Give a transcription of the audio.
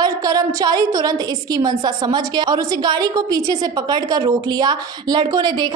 पर कर्मचारी तुरंत इसकी मंशा समझ गया और उसे गाड़ी को पीछे से पकड़कर रोक लिया। लड़कों ने देखा।